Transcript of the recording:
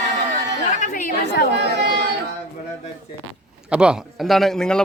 അപ്പോൾ എന്താണ് നിങ്ങളുടെ?